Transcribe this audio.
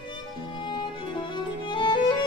(no speech)